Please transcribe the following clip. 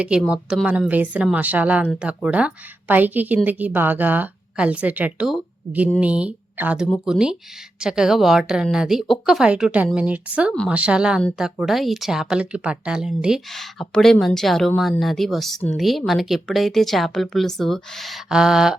మొత్తం మనం వేసిన మసాలా అంతా కూడా పైకి కిందకి బాగా కలిసేటట్టు గిన్నె అదుముకుని చక్కగా వాటర్ అన్నది ఒక్క 5-10 మినిట్స్ మసాలా అంతా కూడా ఈ చేపలకి పట్టాలండి. అప్పుడే మంచి అరోమా అన్నది వస్తుంది. మనకి ఎప్పుడైతే చేపల పులుసు